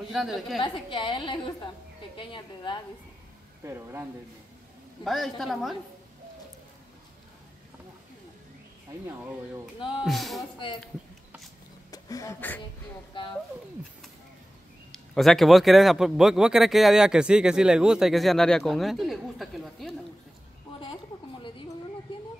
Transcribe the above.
Muy grande, ¿de qué? Lo que pasa es que a él le gustan pequeñas de edad, dice. Pero grandes, ¿no? Vaya, ahí está la mano. Ahí me ahogo yo. No, vos, Fer. Estás muy equivocado. O sea que vos querés que ella diga que sí le gusta y que sí andaría con él. ¿A ti le gusta que lo atiendan usted? Por eso, porque como le digo, yo lo atiendo.